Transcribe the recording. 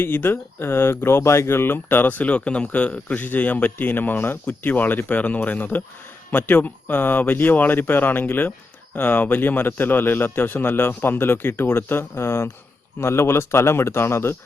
ഇത് ഗ്രോ ബാഗുകളിലും ടെറസിലും ഒക്കെ നമുക്ക് കൃഷി ചെയ്യാൻ പറ്റിയ ഇനമാണ് കുറ്റി വാളരിപ്പയർ എന്ന് പറയുന്നത്. മറ്റു വലിയ വാളരിപ്പയറാണെങ്കിൽ വലിയ മരത്തിലോ അല്ലെങ്കിൽ അത്യാവശ്യം നല്ല പന്തലൊക്കെ ഇട്ട് കൊടുത്ത് നല്ലപോലെ സ്ഥലമെടുത്താണ് അത്.